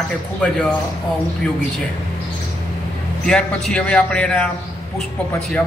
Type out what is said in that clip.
માટે ખૂબ જ ઉપયોગી છે. ત્યાર પછી હવે આપણે એના પુષ્પ પછી.